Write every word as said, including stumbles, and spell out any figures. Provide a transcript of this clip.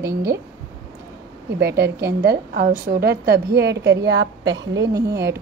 करेंगे ये बैटर के अंदर। और सोडा तभी ऐड करिए, आप पहले नहीं ऐड।